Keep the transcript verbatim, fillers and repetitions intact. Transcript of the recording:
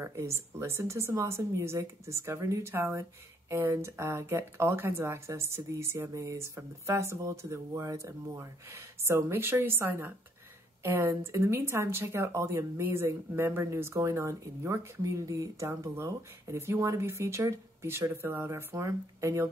Is listen to some awesome music, discover new talent, and uh, get all kinds of access to the E C M As, from the festival to the awards and more. So make sure you sign up. And in the meantime, check out all the amazing member news going on in your community down below. And if you want to be featured, be sure to fill out our form and you'll